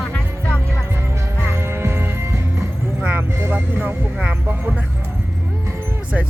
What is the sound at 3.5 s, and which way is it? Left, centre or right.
Speech, right.